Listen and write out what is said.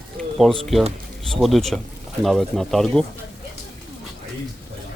Polskie słodycze nawet na targu.